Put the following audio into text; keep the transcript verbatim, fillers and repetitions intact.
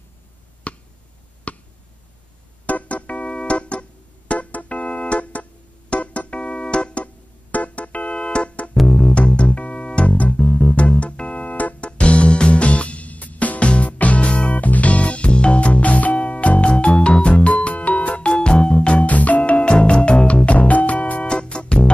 (no speech)